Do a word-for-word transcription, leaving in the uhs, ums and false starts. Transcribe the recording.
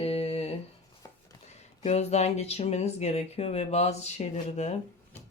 E, gözden geçirmeniz gerekiyor ve bazı şeyleri de.